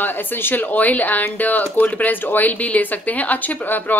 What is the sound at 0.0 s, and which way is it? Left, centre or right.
A woman's voice, left.